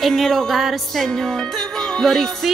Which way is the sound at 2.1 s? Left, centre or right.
Centre.